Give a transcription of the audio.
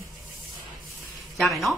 ရမယ်နော်။